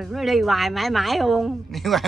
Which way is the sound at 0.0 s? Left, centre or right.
Centre.